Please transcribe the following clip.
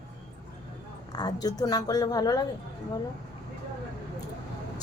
আর যুদ্ধ না করলে ভালো লাগে বলো?